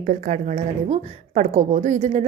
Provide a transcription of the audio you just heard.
BPL ಕಾರ್ಡ್ಗಳನ್ನು ನೀವು ಪಡ್ಕೋಬೋದು. ಇದನ್ನೆಲ್ಲ.